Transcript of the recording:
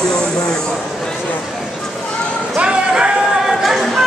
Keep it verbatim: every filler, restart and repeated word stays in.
Get on back.